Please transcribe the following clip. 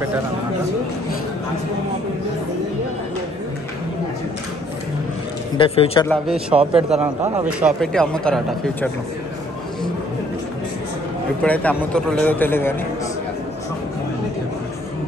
పెట్టారన్నమాట. అంటే ఫ్యూచర్లో అవి షాప్ పెడతారంట, అవి షాప్ పెట్టి అమ్ముతారట ఫ్యూచర్లో. ఇప్పుడైతే అమ్ముతారో లేదో తెలియదు కానీ.